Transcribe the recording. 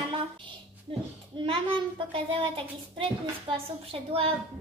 Mama mi pokazała taki sprytny sposób, że